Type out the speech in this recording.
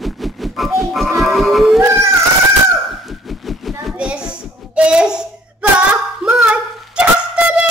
This is the my destiny!